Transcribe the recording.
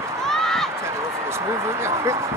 Trying to go for a smooth, yeah.